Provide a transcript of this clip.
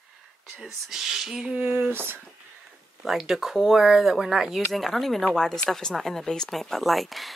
Just shoes, like decor that we're not using. I don't even know why this stuff is not in the basement, but like